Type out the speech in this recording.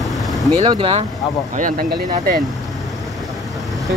Umilaw, di ba? Apo. Ayan, tanggalin natin.